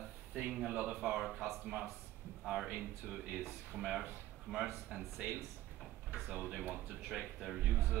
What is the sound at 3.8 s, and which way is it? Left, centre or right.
Speech, centre.